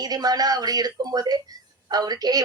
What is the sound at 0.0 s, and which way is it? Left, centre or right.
Speech, right.